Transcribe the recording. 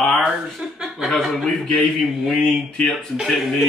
Buyers, because when we gave him weaning tips and techniques.